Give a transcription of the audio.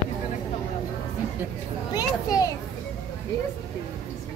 Peces.